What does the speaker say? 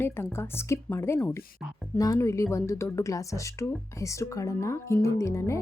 ತನಕ ಸ್ಕಿಪ್ ಮಾಡದೆ ನೋಡಿ. ನಾನು ಇಲ್ಲಿ ಒಂದು ದೊಡ್ಡ ಗ್ಲಾಸಷ್ಟು ಹೆಸರು ಕಾಳನ್ನು ಹಿಂದಿನ ದಿನನೇ.